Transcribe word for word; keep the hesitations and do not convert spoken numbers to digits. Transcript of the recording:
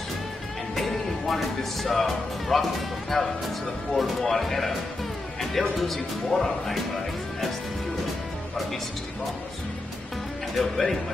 And they really wanted this uh, rocket propellant. This is the Cold War era. And they were using boron nitride as the fuel for B sixty bombers. And they were very much